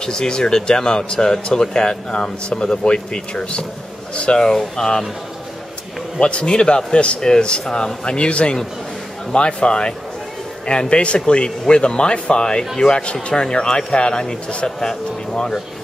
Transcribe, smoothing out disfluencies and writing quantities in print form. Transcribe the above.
Is easier to demo to look at some of the VoIP features. So what's neat about this is I'm using MiFi, and basically with a MiFi, you actually turn your iPad, I need to set that to be longer.